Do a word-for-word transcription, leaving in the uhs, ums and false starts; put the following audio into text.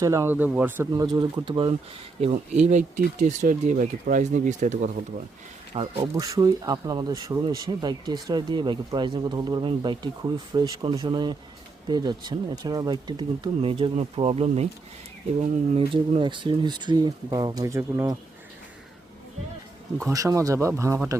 চাইলে আমাদের WhatsApp number যোগাযোগ করতে পারেন এবং এই বাইকটি টেস্ট রাইড দিয়ে বাইকের প্রাইস নিয়ে বিস্তারিত কথা বলতে পারেন। আর অবশ্যই আপনারা আমাদের শোরুমে এসে bike test ride দিয়ে বাইকের প্রাইস নিয়ে কথা বলতে পারবেন। বাইকটি খুবই ফ্রেশ কন্ডিশনে পেয়ে যাচ্ছেন। এছাড়া বাইকটিতে কিন্তু মেজর কোনো প্রবলেম নেই এবং মেজর কোনো অ্যাক্সিডেন্ট হিস্ট্রি বা মেজর কোনো ঘষা মাজা বা ভাঙা ফাটা।